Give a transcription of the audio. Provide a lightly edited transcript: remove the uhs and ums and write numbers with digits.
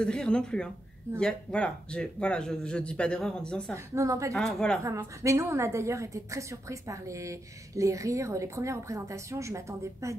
De rire non plus. Hein. Voilà, je dis pas d'erreur en disant ça. Non, non, pas du tout. Voilà. Vraiment. Mais nous, on a d'ailleurs été très surprises par les rires, les premières représentations. Je m'attendais pas.